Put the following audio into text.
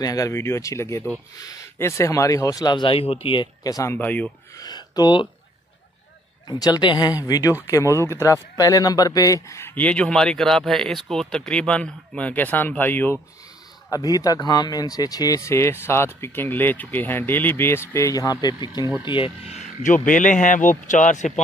अगर वीडियो अच्छी लगे तो इससे हमारी हौसला अफजाई होती है किसान भाइयों। तो चलते हैं वीडियो के मौजू की तरफ। पहले नंबर पे ये जो हमारी क्रॉप है, इसको तकरीबन किसान भाइयों अभी तक हम इनसे 6 से 7 पिकिंग ले चुके हैं। डेली बेस पे यहाँ पे पिकिंग होती है। जो बेलें हैं वो 4 से 5।